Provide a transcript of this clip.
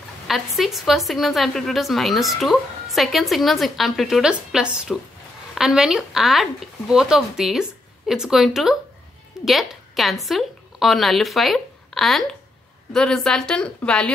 At 6, first signal's amplitude is minus 2, second signal's amplitude is plus 2. And when you add both of these, it's going to get cancelled or nullified, and the resultant value